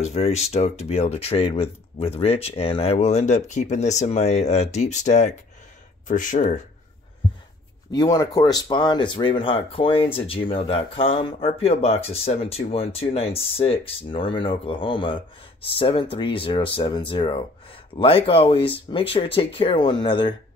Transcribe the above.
Was very stoked to be able to trade with Rich, and I will end up keeping this in my deep stack for sure. You want to correspond, it's ravenhawkcoins@gmail.com. Our P.O. Box is 721-296, Norman, Oklahoma, 73070. Like always, make sure to take care of one another.